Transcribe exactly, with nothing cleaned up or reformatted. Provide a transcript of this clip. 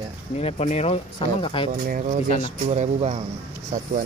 Ini Leponero sama nggak kayak Leponero di sana? sepuluh ribu bang satuan.